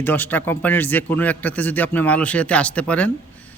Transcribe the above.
10টা কোম্পানির যে কোনো একটাতে যদি আপনি মালয়েশিয়াতে আসতে পারেন,